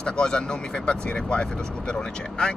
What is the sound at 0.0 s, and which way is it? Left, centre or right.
Speech, centre.